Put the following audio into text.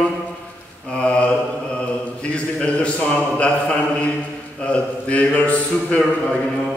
He is the elder son of that family. They were super, you know,